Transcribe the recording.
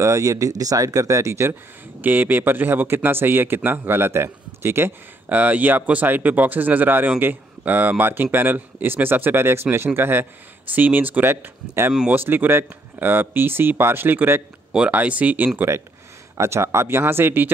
ये डिसाइड करता है टीचर कि पेपर जो है वो कितना सही है, कितना गलत है, ठीक है। ये आपको साइड पे बॉक्सेस नज़र आ रहे होंगे, मार्किंग पैनल। इसमें सबसे पहले एक्सप्लेनेशन का है, C means correct, M mostly correct, PC partially correct और IC incorrect. अच्छा, अब यहाँ से टीचर।